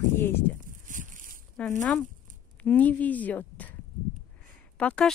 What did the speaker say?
Ездят. А нам не везет. Пока.